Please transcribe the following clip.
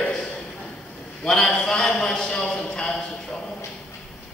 When I find myself in times of trouble,